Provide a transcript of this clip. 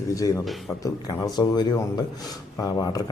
സ്ഥിതി ചെയ്യുന്നത്. 10 കിണർ സൗകര്യമുണ്ട്, വാട്ടർ.